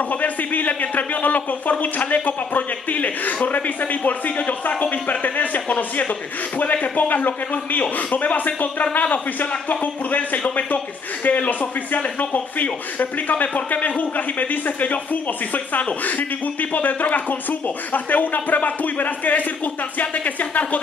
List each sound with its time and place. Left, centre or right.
0.1 s speech: left